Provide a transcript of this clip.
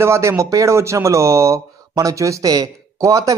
అధ్యాయం 37వ వచనములో మనం చూస్తే కోత.